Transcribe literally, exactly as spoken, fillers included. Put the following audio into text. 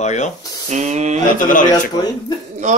Jo? Mm, Já to Ale to dobrý aspoň? No.